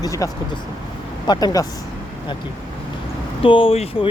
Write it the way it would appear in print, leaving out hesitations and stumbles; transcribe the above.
বিদেশে কাজ করতেছে, পার্ট টাইম কাজ আর কি। তো ওই।